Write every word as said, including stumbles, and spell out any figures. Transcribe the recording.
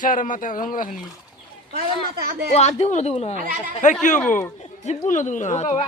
Sir মাথা জঙ্গল আছে নি? ও আর দেবো না, দেবো না। এই কি হবো? জীবন দেবো না।